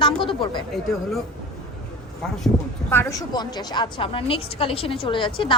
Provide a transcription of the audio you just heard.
দাম কত পড়বে? এটা হলো 1250। 1250। আচ্ছা, আমরা নেক্সট কালেকশনে চলে যাচ্ছি। দাম।